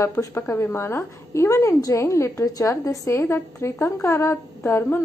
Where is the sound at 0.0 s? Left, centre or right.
Left.